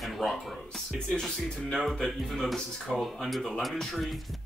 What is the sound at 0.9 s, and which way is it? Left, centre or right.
Speech, centre.